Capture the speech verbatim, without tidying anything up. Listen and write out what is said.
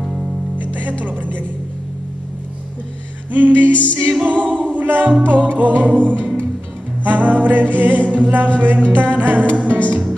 Este gesto lo aprendí aquí. Disimula un poco, abre bien las ventanas.